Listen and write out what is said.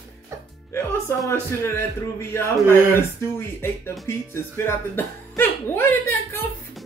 There was so much shit that threw me off. Like when Stewie ate the peach and spit out the. Where did that come from?